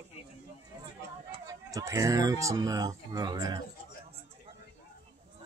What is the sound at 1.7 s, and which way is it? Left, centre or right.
Speech, centre.